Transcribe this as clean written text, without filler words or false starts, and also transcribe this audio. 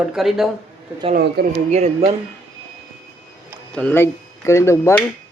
કરી દઉં. તો ચાલો, હવે કરું છું ગેરેજ બંધ. તો લાઈટ કરી દઉં બંધ.